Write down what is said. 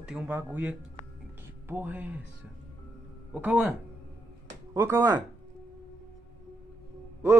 Tem um bagulho aqui. Que porra é essa? Ô, Cauã! Ô, Cauã! Ô,